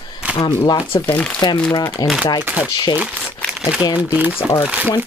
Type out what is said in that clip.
Lots of ephemera and die cut shapes. Again, these are 20.